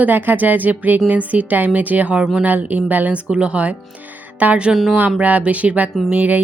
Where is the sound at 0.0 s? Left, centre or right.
Right.